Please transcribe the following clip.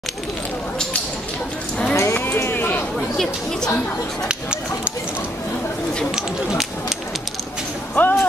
이게 제일.